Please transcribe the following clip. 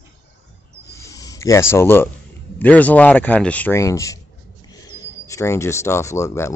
Yeah, so look, there's a lot of kind of strangest stuff, look, that